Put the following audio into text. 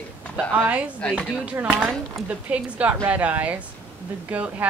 The eyes, they do turn on. The pig's got red eyes. The goat has.